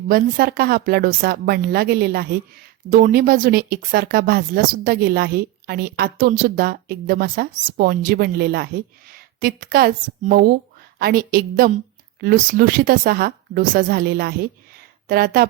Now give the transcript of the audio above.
बनसारखा हा आपला डोसा बनला गेलेला आहे. दोन्ही बाजूने एकसारखा भाजला सुद्धा गेला आहे आणि आतून सुद्धा एकदम असा स्पॉन्जी बनलेला आहे. तितकाच मऊ आणि एकदम लुसलुशीत असा हा डोसा झालेला आहे. तर आता.